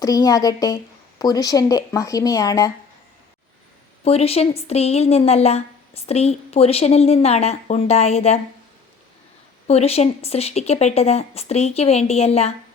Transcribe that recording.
സ്ത്രീയാകട്ടെ പുരുഷന്റെ മഹിമയാണ്. പുരുഷൻ സ്ത്രീയിൽ നിന്നല്ല, സ്ത്രീ പുരുഷനിൽ നിന്നാണ് ഉണ്ടായത്. പുരുഷൻ സൃഷ്ടിക്കപ്പെട്ടത് സ്ത്രീക്ക് വേണ്ടിയല്ല.